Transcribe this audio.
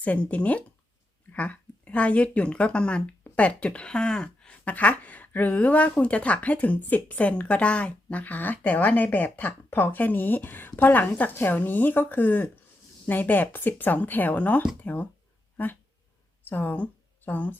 เซนติเมตร นะคะถ้ายืดหยุ่นก็ประมาณ 8.5 นะคะ หรือว่าคุณจะถักให้ถึง 10 เซนก็ได้นะคะ แต่ว่าในแบบถักพอแค่นี้ พอหลังจากแถวนี้ก็คือ ในแบบ 12 แถวเนาะแถว นะ 2 2